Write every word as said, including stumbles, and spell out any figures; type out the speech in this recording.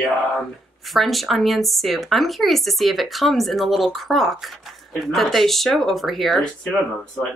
Yum. French onion soup. I'm curious to see if it comes in the little crock that they show over here. There's two of them, so it